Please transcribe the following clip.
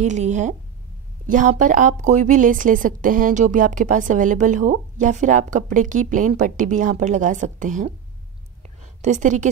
ली है। यहाँ पर आप कोई भी लेस ले सकते हैं जो भी आपके पास अवेलेबल हो, या फिर आप कपड़े की प्लेन पट्टी भी यहाँ पर लगा सकते हैं। तो इस तरीके।